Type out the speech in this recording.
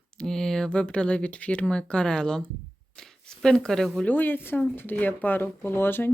І вибрали від фірми Карело. Спинка регулюється, тут є пару положень.